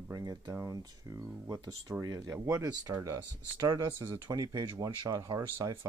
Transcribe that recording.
Bring it down to what the story is. Yeah, what is Stardust? Stardust is a 20-page one-shot horror sci-fi.